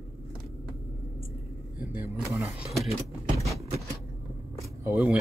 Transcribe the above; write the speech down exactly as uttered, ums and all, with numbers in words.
And then we're gonna put it, oh, it went.